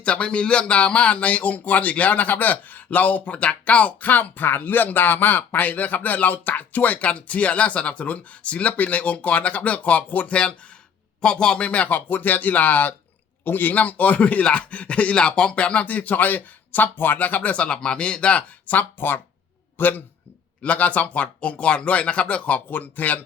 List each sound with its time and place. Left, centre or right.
0.0 s speech: left
11.2 s a man's voice: centre
11.9 s a man's voice: left
18.6 s speech: left
19.8 s speech: left
20.6 s speech: left
22.7 s speech: left